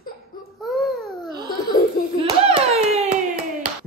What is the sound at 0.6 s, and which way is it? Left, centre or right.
Baby cry, centre.